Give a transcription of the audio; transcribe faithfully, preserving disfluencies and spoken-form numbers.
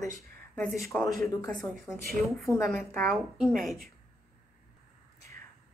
Nas escolas de educação infantil, fundamental e médio.